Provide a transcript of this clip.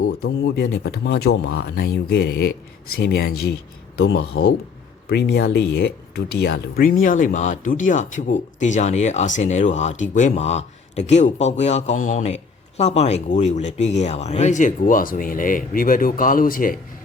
3ဂိုးပြတ်နဲ့ပထမကျော့မှာအနိုင်ယူခဲ့တဲ့ဆင်မြန်ကြီးသို့မဟုတ်ပရီးမီးယားလိရဲ့ဒုတိယလူပရီးမီးယားလိမှာဒုတိယဖြစ်ဖို့သေချာနေတဲ့အာဆင်နယ်တို့ဟာဒီပွဲမှာတကယ့်ကိုပေါက်ကွဲအားကောင်းကောင်းနဲ့လှပတဲ့ဂိုးတွေကိုလည်းတွေ့ခဲ့ရပါတယ်။ Rice ရဲ့ဂိုးဟာဆိုရင်လည်းရီဘတ်တိုကာလိုစ်ရဲ့